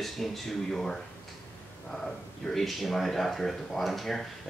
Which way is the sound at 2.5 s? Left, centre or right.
Centre.